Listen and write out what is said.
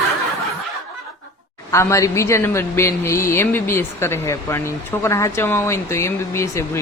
આ મારી બીજા નંબર બેન હે, એ એમબીબીએસ કરે છે, પણ ઈ છોકરા હાચવમાં હોય ને તો એમબીબીએસ એ ભૂલી.